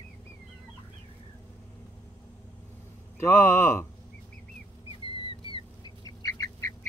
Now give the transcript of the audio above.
자.